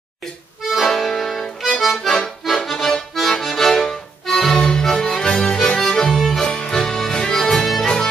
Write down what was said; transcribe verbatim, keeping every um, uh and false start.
(no speech)